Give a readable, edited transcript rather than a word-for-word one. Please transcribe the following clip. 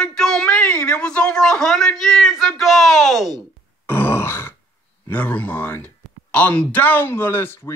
Domain. It was over 100 years ago! Ugh, never mind. On down the list we